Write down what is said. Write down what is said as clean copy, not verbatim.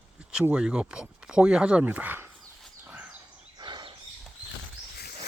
이 친구가 이거 포기하자입니다.